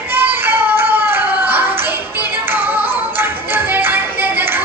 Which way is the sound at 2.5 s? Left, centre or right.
Right.